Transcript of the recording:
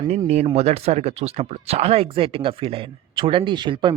నేను మొదటిసారిగా చూసినప్పుడు చాలా ఎగ్జైటింగ్గా ఫీల్ అయ్యాను. చూడండి, ఈ శిల్పం.